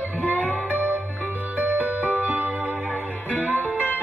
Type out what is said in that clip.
(no speech)